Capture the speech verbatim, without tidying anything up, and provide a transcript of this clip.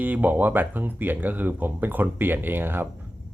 ที่บอกว่าแบตเพิ่งเปลี่ยนก็คือผมเป็นคนเปลี่ยนเองครับ